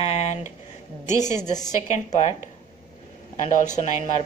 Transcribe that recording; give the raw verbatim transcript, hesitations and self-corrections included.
And this is the second part, and also nine marble.